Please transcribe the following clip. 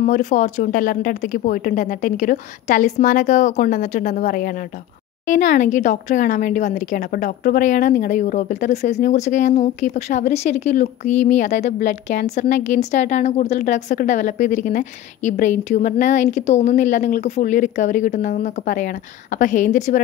അമ്മ ഒരു ഫോർച്യൂൺ ടെല്ലറിൻ്റെ അടുത്തേക്ക് പോയിട്ടുണ്ട്, എന്നിട്ട് എനിക്കൊരു ടലിസ്മാനൊക്കെ കൊണ്ടുവന്നിട്ടുണ്ടെന്ന് പറയാണ് കേട്ടോ. ഹെയിനാണെങ്കിൽ ഡോക്ടറെ കാണാൻ വേണ്ടി വന്നിരിക്കുകയാണ്. അപ്പോൾ ഡോക്ടർ പറയുകയാണ്, നിങ്ങളുടെ യൂറോപ്പിലത്തെ റിസർച്ചിനെ കുറിച്ചൊക്കെ ഞാൻ നോക്കി, പക്ഷേ അവർ ശരിക്കും ലുക്കീമിയ, അതായത് ബ്ലഡ് ക്യാൻസറിന് അഗെയിൻസ്റ്റ് ആയിട്ടാണ് കൂടുതൽ ഡ്രഗ്സ് ഒക്കെ ഡെവലപ്പ് ചെയ്തിരിക്കുന്നത്. ഈ ബ്രെയിൻ ട്യൂമറിന് എനിക്ക് തോന്നുന്നില്ല നിങ്ങൾക്ക് ഫുള്ളി റിക്കവറി കിട്ടുന്നതെന്നൊക്കെ പറയാണ്. അപ്പോൾ ഹെയിൻ തിരിച്ച്